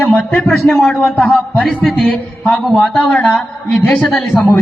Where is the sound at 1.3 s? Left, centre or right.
Centre.